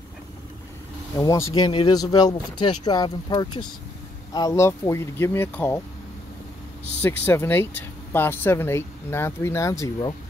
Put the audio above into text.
And once again, it is available for test drive and purchase. I'd love for you to give me a call, 678-578-9390.